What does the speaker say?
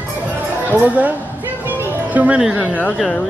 What was that? Two minis. Two minis in here. Okay.